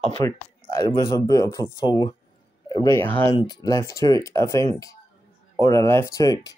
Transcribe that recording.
Upper with a beautiful right hand left hook, I think, or a left hook.